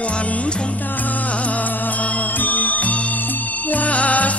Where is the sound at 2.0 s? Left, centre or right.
Left.